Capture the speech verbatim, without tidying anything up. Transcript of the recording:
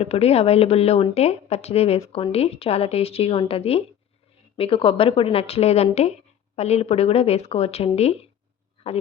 పొడి అవైలబుల్లో ఉంటే పచ్చిదే వేసుకోండి, చాలా టేస్టీగా ఉంటుంది. మీకు కొబ్బరి పొడి నచ్చలేదంటే పల్లీల పొడి కూడా వేసుకోవచ్చండి. అది.